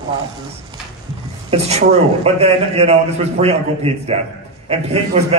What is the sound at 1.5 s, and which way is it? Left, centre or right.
A man's voice, right.